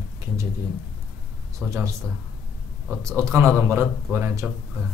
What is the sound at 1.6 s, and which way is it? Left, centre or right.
Speech, centre.